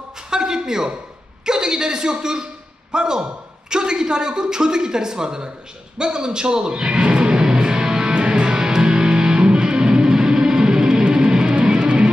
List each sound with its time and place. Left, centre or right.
0.3 s a sound: right
1.4 s a man's voice: right
5.9 s music: right
8.1 s music: right